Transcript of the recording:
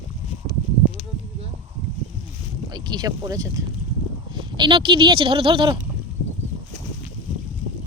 ওই কী সব পড়েছে তো। এই নাও, কি দিয়েছে, ধরো ধরো ধরো।